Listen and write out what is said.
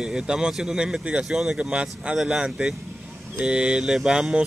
Estamos haciendo una investigación que más adelante le vamos.